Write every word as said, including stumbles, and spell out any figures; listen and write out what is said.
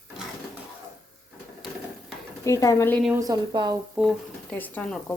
ಈ ಟೈಮಲ್ಲಿ ನೀವು ಸ್ವಲ್ಪ ಉಪ್ಪು ಟೇಸ್ಟ ನೋಡ್ಕೊ.